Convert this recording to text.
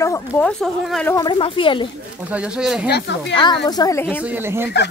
Vos sos uno de los hombres más fieles. O sea, yo soy el ejemplo. Ah, vos sos el ejemplo. Yo soy el ejemplo.